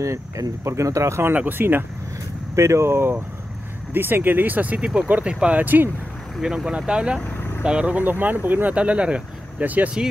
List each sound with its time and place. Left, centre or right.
0.0 s speech: right
1.3 s speech: right
2.5 s speech: right
3.9 s speech: right
5.6 s speech: right
6.4 s speech: centre
7.3 s vehicle: left
7.6 s speech: right
8.7 s speech: right
9.6 s speech: right